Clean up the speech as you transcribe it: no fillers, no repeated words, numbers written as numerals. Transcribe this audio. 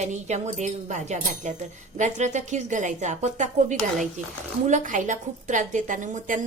आणि याच्यामध्ये भाज्या घातल्या तर गाजराचा खीस घालायचा, पत्ता कोबी घालायची. मुलं खायला खूप त्रास देताना मग त्यांना.